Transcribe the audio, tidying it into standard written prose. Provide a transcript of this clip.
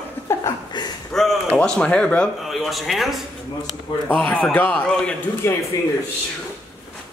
Bro. I washed my hair, bro. Oh, you wash your hands? The most important. Oh, I forgot. Bro, you got dookie on your fingers.